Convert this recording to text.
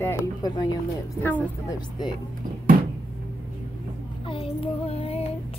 That you put on your lips. This is the lipstick. I want.